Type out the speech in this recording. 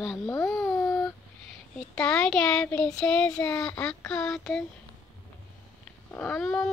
Amor, Vitória, princesa, acorda. Amor.